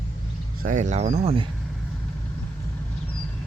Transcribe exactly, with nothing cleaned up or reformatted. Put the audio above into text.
ใส่เหลาเนาะนี่